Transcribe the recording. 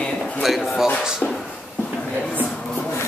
Later, folks.